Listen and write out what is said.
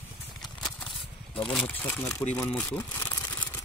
লবণ হচ্ছে আপনার পরিমাণ মতো।